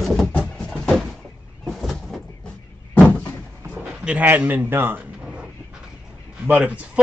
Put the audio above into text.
It hadn't been done. But if it's